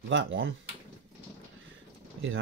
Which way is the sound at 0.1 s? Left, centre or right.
Right.